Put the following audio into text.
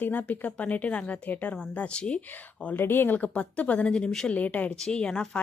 பார்த்தீங்கன்னா பிக்கப் பண்ணிவிட்டு நாங்கள் தேட்டர் வந்தாச்சு. ஆல்ரெடி எங்களுக்கு 10-15 நிமிஷம் லேட் ஆகிடுச்சு. ஏன்னா